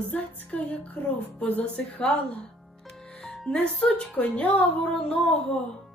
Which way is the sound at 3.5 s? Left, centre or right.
Left.